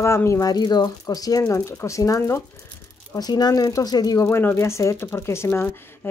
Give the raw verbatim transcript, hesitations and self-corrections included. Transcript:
Mi marido cociendo, cocinando, cocinando, entonces digo, bueno, voy a hacer esto porque se me ha,